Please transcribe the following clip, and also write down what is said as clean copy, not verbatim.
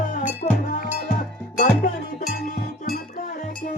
कोण गावाला, बालपणी त्यांनी चमत्कार केला.